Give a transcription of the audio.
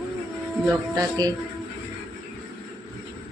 ব্লগটাকে।